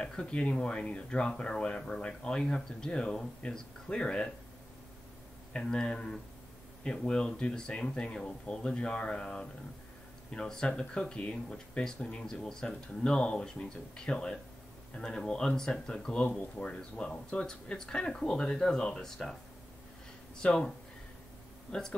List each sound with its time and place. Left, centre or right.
0.0 s speech: centre
5.5 s speech: centre
20.4 s speech: centre
21.7 s speech: centre